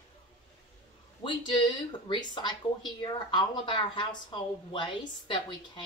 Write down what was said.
We do recycle here all of our household waste that we can.